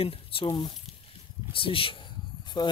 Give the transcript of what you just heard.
Zum sich.